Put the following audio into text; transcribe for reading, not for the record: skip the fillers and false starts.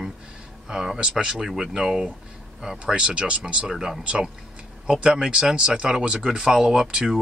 especially with no price adjustments that are done. So hope that makes sense. I thought it was a good follow-up to